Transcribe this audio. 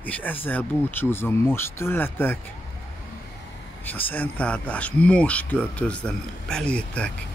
És ezzel búcsúzom most tőletek, és a szent áldás most költözzen belétek.